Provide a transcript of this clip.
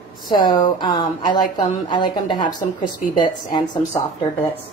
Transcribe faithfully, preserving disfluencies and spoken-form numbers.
So, um, I like 'em, I like 'em to have some crispy bits and some softer bits.